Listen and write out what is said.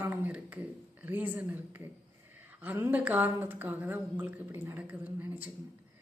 காரணம் இருக்குது, ரீசன் இருக்குது. அந்த காரணத்துக்காக தான் உங்களுக்கு இப்படி நடக்குதுன்னு நினச்சிக்கங்க.